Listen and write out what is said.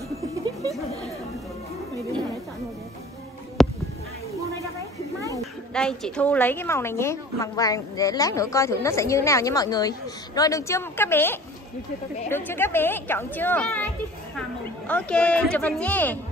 Đây, chị Thu lấy cái màu này nhé, màu vàng, để lát nữa coi thử nó sẽ như thế nào nha mọi người. Rồi, được chưa các bé? Được chưa các bé? Chọn chưa? Ok, chụp hình nhé.